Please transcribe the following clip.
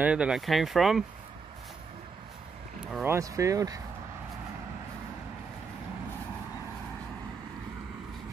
That I came from, a rice field.